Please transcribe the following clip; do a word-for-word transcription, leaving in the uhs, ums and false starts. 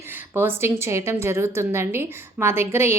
Posting చేయటం జరుగుతుందండి. మా దగ్గర.